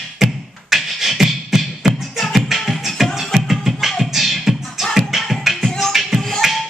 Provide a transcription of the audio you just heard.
I got me running for my life. I had a wife and children to love.